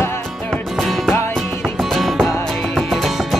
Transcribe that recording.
To die 'neath an Irish.